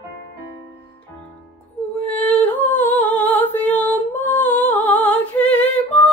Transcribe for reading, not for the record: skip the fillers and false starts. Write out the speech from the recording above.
Quella fiamma che.